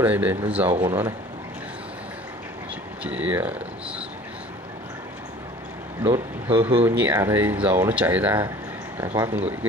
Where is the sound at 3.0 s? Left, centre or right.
Centre.